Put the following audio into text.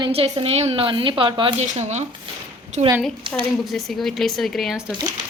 నుంచి చేస్తూనే ఉన్నావు, అన్నీ పాటు పాటు చేసినావు. చూడండి, కలరింగ్ బుక్స్ చేసి ఇగో ఇట్లా ఇస్తుంది క్రేయాన్స్ తోటి.